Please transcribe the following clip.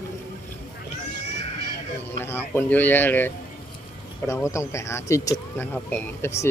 นี่นะฮะคนเยอะแยะเลย เราก็ต้องไปหาที่จุดนะครับผม FC.